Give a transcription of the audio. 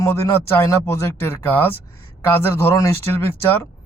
Medina China প্রজেক্টের কাজ। কাজের ধরন স্টিল পিকচার।